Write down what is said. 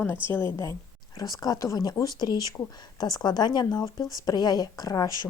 На цілий день. Розкатування у стрічку та складання навпіл сприяє кращому.